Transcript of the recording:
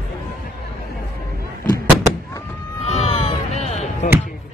Oh, look.